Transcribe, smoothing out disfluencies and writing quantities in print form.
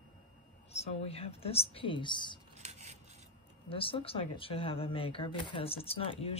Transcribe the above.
So we have this piece. This looks like it should have a maker because it's not usually.